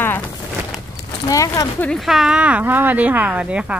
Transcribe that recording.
แม่ขอบคุณค่ะพ่อสวัสดีค่ะสวัสดีค่ะ